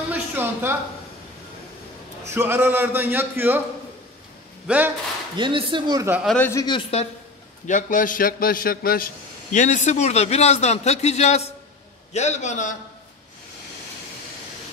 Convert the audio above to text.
Yanmış conta. Şu aralardan yakıyor. Ve yenisi burada. Aracı göster. Yaklaş, yaklaş, yaklaş. Yenisi burada. Birazdan takacağız. Gel bana.